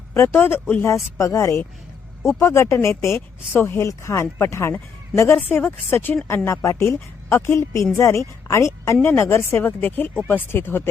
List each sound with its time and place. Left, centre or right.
0.1 s speech: left
9.6 s speech: left